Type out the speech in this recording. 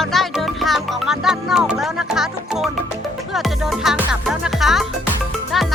เราได้เดินทางออกมาด้านนอกแล้วนะคะ ทุกคนเพื่อจะเดินทางกลับแล้วนะคะ ด้าน